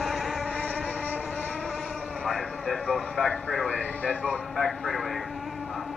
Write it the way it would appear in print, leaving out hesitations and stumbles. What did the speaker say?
Line is a dead boat in the back straightaway. Dead boat in the back straightaway.